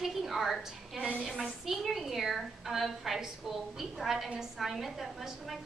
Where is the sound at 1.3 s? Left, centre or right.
Centre.